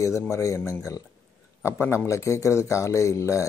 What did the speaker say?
எதிர்மறை எண்ணங்கள். அப்போ நம்மளை கேட்குறதுக்கு ஆளே இல்லை.